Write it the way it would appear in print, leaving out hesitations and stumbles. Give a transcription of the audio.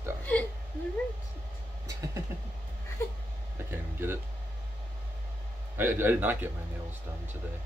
Done. They're very cute. I can't even get it. I did not get my nails done today.